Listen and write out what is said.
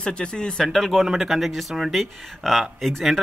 వచ్చేసి central government conduct చేసినటువంటి entrance.